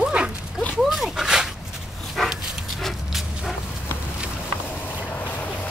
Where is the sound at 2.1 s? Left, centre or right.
Centre.